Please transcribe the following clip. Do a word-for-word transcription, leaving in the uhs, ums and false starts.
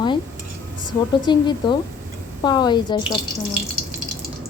ছোট চিংড়ি তো পাওয়াই যায় সব সময়।